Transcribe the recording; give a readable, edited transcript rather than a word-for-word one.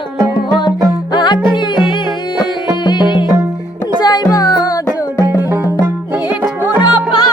মোর আখি, যাইবা যদি নিঠুর।